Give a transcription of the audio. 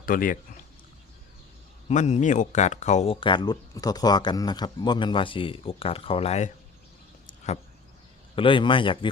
ตัวเลข มันมีโอกาสเข้าโอกาสหลุดเท่าๆกันนะครับบ่แม่นว่าสิโอกาสเข้าหลาย ครับ ก็เลยมาอยากวิ